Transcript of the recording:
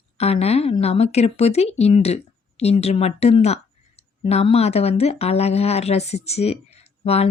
ஆனால் நமக்கு இருப்பது இன்று, இன்று மட்டும்தான். நம்ம அதை வந்து அழகாக ரசித்து.